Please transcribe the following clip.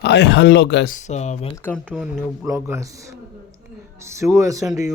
Hi, hello guys, welcome to new blog guys. Shivu S and.